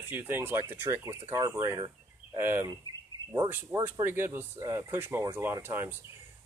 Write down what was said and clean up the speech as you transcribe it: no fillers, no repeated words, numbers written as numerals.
A few things like the trick with the carburetor works pretty good with push mowers a lot of times.